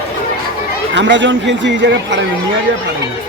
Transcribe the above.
আমরা যখন খেলছি এই জায়গায় পারে না, নিয়ে যায় পারে না।